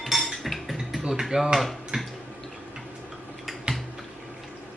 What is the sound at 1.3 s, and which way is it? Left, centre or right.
Speech, right.